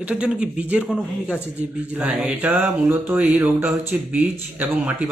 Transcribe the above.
এটার জন্য কি বীজের কোনো ভূমিকা আছে, যে বীজ হ্যাঁ, এটা মূলত এই রোগটা হচ্ছে বীজ এবং মাটি।